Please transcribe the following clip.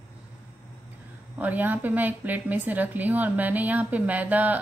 और यहाँ पे मैं एक प्लेट में इसे रख ली हूँ। और मैंने यहाँ पे मैदा